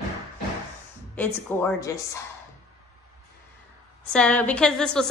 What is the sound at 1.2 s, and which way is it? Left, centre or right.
Speech, centre.